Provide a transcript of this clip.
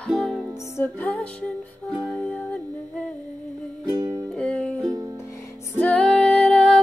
Hearts a passion for your name. Stir it up.